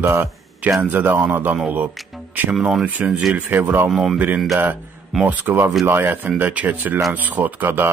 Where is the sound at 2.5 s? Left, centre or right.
Centre.